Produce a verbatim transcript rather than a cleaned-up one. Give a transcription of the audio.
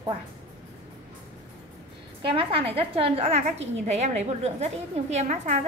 Quả. Kem massage này rất trơn, rõ ràng các chị nhìn thấy em lấy một lượng rất ít nhưng khi em massage rất